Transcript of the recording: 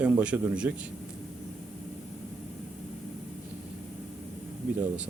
En başa dönecek. Bir daha basalım.